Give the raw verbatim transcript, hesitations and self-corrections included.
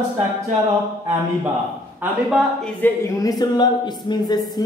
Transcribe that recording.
Structure of amoeba. Amoeba is a unicellular, it means a